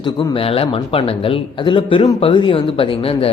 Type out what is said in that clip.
மேலே மண்பாண்டங்கள். அதில் பெரும் பகுதியை வந்து பார்த்தீங்கன்னா இந்த